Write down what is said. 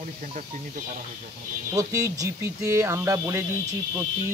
Centre চিহ্নিত করা হয়েছে? প্রতি জিপিতে আমরা বলে দিয়েছি, প্রতি